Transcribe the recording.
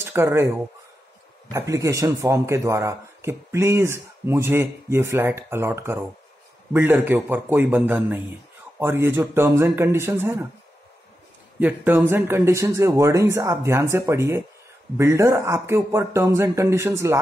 कर रहे हो एप्लीकेशन फॉर्म के द्वारा कि प्लीज मुझे ये फ्लैट अलॉट करो। बिल्डर के ऊपर कोई बंधन नहीं है। और ये जो terms and conditions है ना, ये terms and conditions के वर्डिंग्स आप ध्यान से पढ़िए। बिल्डर आपके ऊपर terms and conditions.